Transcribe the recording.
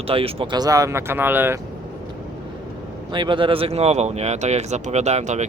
Tutaj już pokazałem na kanale. No i będę rezygnował, nie? Tak jak zapowiadałem tam.